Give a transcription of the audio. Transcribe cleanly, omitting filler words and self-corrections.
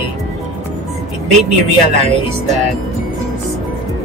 It made me realize that.